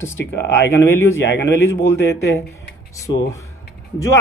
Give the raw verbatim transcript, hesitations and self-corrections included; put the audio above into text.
Eigen values या eigen values बोल देते हैं। सो, जो।